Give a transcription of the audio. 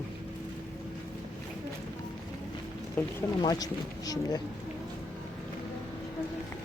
Solüsyon ama açmıyor şimdi.